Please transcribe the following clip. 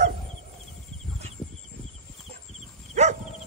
(no speech)